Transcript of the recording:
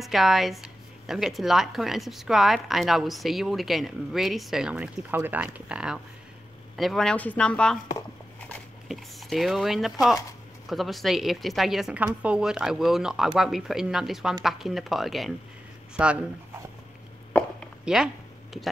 Guys, don't forget to like, comment and subscribe, and I will see you all again really soon. I'm going to keep hold of that and keep that out. And everyone else's number, it's still in the pot, because obviously if this lady doesn't come forward, I won't be putting this one back in the pot again. So yeah, keep that.